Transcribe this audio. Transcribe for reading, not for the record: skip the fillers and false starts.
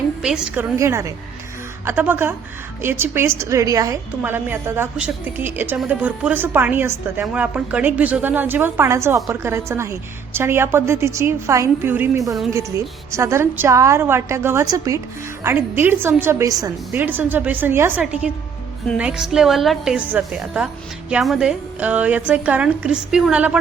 Paste करून घेणार आहे. आता बघा, याची पेस्ट रेडी आहे. तुम्हाला मी आता दाखवू शकते की याच्यामध्ये भरपूर असं पाणी असतं, त्यामुळे आपण कणिक भिजवताना अजिबात पाण्याचा वापर करायचा नाही. छान या पद्धतीची फाईन प्युरी मी बनवून घेतली. साधारण 4 वाट्या गव्हाचं पीठ आणि 1.5 चमचा बेसन. 1.5 चमचा बेसन यासाठी की नेक्स्ट लेवलला टेस्ट जाते. आता यामध्ये याचं एक कारण क्रिस्पी होण्याला पण.